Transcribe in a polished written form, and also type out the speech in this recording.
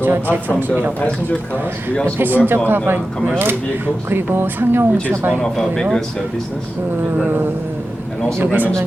Apart from the passenger cars, we also work on passenger car가 있고요. commercial vehicles, 그리고 상용차가 which is one of our 있고요. biggest business in Renault. And also 여기서는